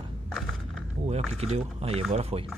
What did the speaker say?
Ué, o que que deu? Aí, agora foi.